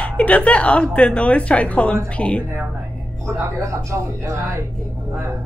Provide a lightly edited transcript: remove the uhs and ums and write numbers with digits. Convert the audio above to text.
He does that often, always try to call him จะออก P. แนวไหน คุณอัพแกก็ทำช่องอยู่ใช่ไหม ใช่เก่งมาก